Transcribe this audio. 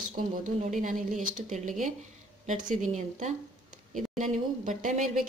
ಲಟ್ಸ್ಕೊಬೋದು. ನೋಡಿ, ನಾನಿಲ್ಲಿ ಎಷ್ಟು ತೆಳ್ಳಗೆ ಲಟ್ಸಿದ್ದೀನಿ ಅಂತ. ಇದನ್ನು ನೀವು ಬಟ್ಟೆ ಮೇಲೆ.